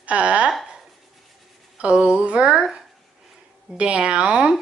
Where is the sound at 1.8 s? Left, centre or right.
Centre.